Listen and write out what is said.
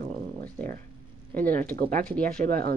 Was there. And then I have to go back to the asteroid belt.